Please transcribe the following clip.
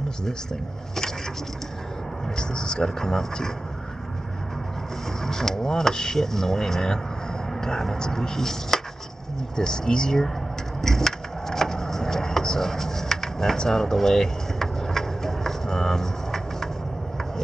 What is this thing? I guess this has got to come out too. There's a lot of shit in the way, man. God, Mitsubishi. Make this easier. Okay, so that's out of the way.